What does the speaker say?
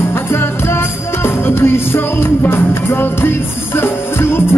I got that, we so your beats.